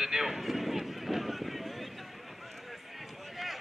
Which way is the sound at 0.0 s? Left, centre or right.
Centre.